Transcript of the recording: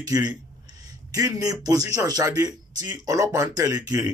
Kiri? Kí ni position Ṣadé tí ọlọ́pàá ń tẹ̀lé kiri?